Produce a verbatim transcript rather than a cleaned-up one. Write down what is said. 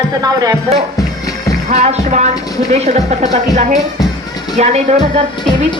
याचं नाव रॅम्बो. हा श्वान गुन्हे शोधक पथकातील आहे. याने दोन हजार तेवीस.